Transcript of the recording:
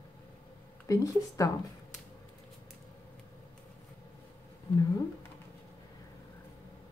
Wenn ich es darf. Ne?